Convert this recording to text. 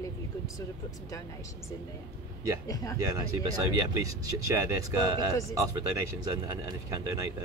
If you could sort of put some donations in there. Yeah, no, super. So yeah, please share this, ask for donations, and if you can donate,